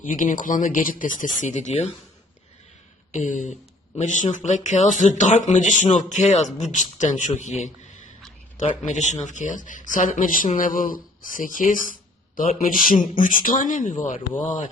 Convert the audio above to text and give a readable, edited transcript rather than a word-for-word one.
Yugi'nin kullandığı gadget destesiydi diyor. Magician of Black Chaos ve Dark Magician of Chaos. Bu cidden çok iyi. Dark Magician of Chaos. Silent Magician level 8. Dark Magician 3 tane mi var? Vay.